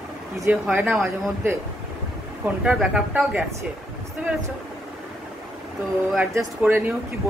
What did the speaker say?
কি যে হয় না মাঝে মধ্যে, ফোনটার ব্যাকআপটাও গেছে, বুঝতে পেরেছো? তো অ্যাডজাস্ট করে নিও, কি।